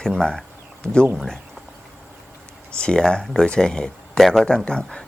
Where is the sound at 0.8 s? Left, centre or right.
Right.